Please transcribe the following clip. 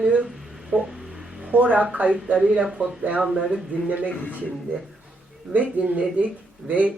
Hora kayıtlarıyla kodlayanları dinlemek içindi. Ve dinledik ve.